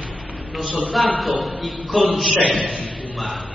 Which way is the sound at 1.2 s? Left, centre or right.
Centre.